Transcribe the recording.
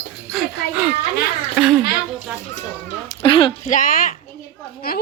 จักรยานน่ะ จ้า